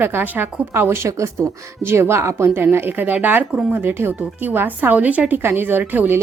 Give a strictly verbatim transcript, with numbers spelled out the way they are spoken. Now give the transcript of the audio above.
प्रकाश हा खूप आवश्यक असतो. जेव्हा आपण त्यांना एखाद्या डार्क रूममध्ये ठेवतो किंवा सावलीच्या ठिकाणी जर ठेवलेले.